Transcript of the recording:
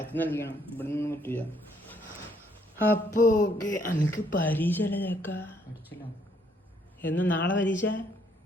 നൽകണം, ഇവിടെ നിന്നും പറ്റൂല. അപ്പോ ഓക്കെ, എനിക്ക് പരീക്ഷ അല്ലേ ചേക്ക? പഠിച്ചല്ലോ. എന്ന് നാളെ പരീക്ഷ?